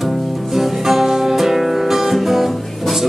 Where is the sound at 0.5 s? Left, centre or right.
Centre.